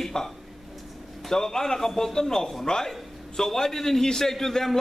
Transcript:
ܟܐܦܐ. ܣܒܒ ܐܢܐ ܩܡ ܦܠܛܢܘܟܘܢ, right? So why didn't he say to them